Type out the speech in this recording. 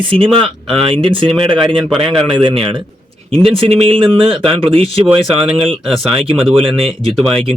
Indian സിനിമയുടെ കാര്യം ഞാൻ പറയാൻ കാരണം ഇത് തന്നെയാണ്. ഇന്ത്യൻ സിനിമയിൽ നിന്ന് താൻ പ്രതീക്ഷിച്ചു പോയ സാധനങ്ങൾ സായിക്കും അതുപോലെ തന്നെ ജിത്തുബായിക്കും.